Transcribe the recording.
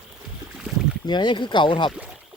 เหยื่อยังคือเก่าครับ